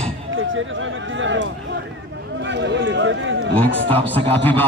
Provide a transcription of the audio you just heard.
Leg stump से काफी।